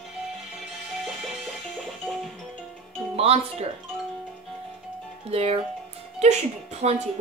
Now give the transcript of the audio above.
Monster. There. There should be plenty.